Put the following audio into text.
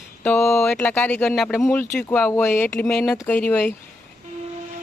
તો એટલા કારીગરને આપણે મૂલ ચૂકવા હોય, એટલી મહેનત કરી હોય.